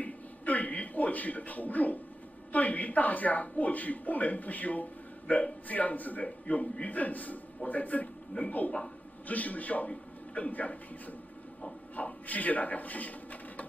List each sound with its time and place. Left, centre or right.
0.0 s a sound: left
2.5 s a man's voice: left
6.2 s a man's voice: left